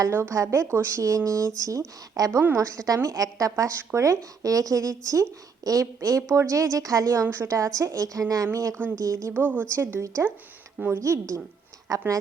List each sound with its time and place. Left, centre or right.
0.1 s speech: right
9.3 s speech: right
10.0 s speech: right